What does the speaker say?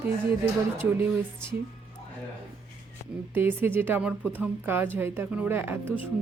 এই যে এদের বাড়ি চলেও এসেছি। তো এসে যেটা আমার প্রথম কাজ হয়, তখন ওরা এত সুন্দর।